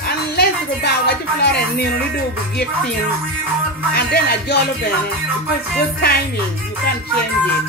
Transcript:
Unless Rubanga owaco Florence nino ni dong obigik tin. And then ajolo bene because God timing, you can't change it.